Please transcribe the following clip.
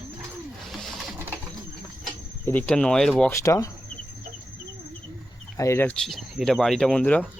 এদিকটা নয়ের বক্সটা, আর এটা বাড়িটা বন্ধুরা।